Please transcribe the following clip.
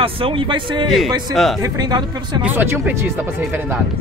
E vai ser referendado pelo Senado. E só tinha um petista pra ser referendado.